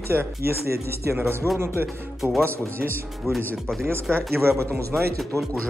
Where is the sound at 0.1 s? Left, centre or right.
Right.